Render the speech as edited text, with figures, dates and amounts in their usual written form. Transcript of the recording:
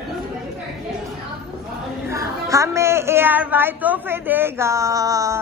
हमें ARY तोहफे देगा।